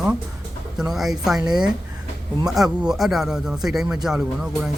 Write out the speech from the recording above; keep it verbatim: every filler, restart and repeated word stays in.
နော်ကျွန်တော်အဲဆိုင်လဲဟိုမအပ်ဘူးပေါ့အပ်တာတော့ကျွန်တော်စိတ်တိုင်းမကျလို့ပေါ့နော်ကိုယ်တိုင်။